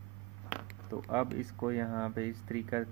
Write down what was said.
तो अब इसको यहाँ पे इस तरीका।